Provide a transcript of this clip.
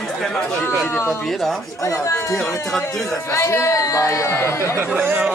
J'ai des papiers là. Alors, écoutez, on est 32, ça fait facile.